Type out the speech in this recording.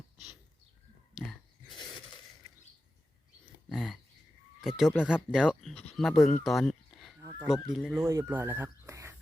ก็จบแล้วครับ เดี๋ยวมาเบิ่งตอน กลบดินโรยเรียบร้อยแล้วครับ